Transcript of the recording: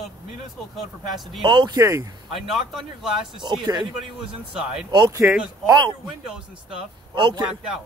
Municipal code for Pasadena. Okay. I knocked on your glass to see if anybody was inside. Okay. Because all your windows and stuff are blacked out.